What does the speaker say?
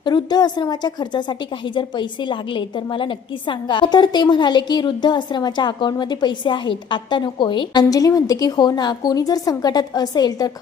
वृद्ध आश्रमाच्या खर्चासाठी काही जर पैसे लागले तर मला नक्की सांगा. तर ते म्हणाले की वृद्ध आश्रमाच्या अकाउंटमध्ये पैसे आहेत, आता नकोय. अंजली म्हणते की हो ना, कोणी जर संकटात असेल तर.